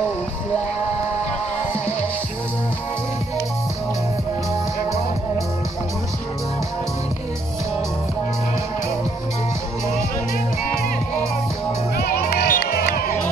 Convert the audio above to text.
Fly. Sugar, how you get so fly? Sugar, how you get so fly? Sugar, how you get so fly?